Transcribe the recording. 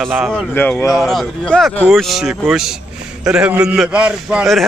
لا والو. Kulci, kulci. Rhemm.